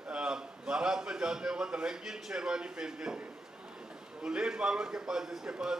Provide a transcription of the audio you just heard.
बारात में जाते वक्त रंगीन शेरवानी पहनते थे। तो लेन वालों के पास, जिसके पास।